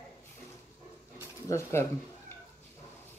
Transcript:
That's good.